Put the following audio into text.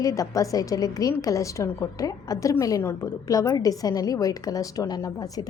ಇಲ್ಲಿ ದಪ್ಪ ಸೈಜಲ್ಲಿ green colour stone ಕೊಟ್ಟರೆ, ಅದ್ರ ಮೇಲೆ ನೋಡ್ಬೋದು, ಫ್ಲವರ್ ಡಿಸೈನಲ್ಲಿ ವೈಟ್ ಕಲರ್ ಸ್ಟೋನನ್ನು ಬಳಸಿದ್ದಾರೆ.